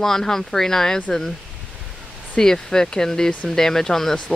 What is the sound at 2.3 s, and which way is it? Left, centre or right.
Speech, centre.